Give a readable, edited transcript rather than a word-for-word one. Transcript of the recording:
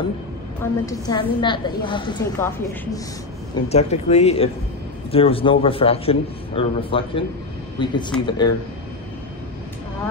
On the tatami mat that you have to take off your shoes. And technically, if there was no refraction or reflection, we could see the air.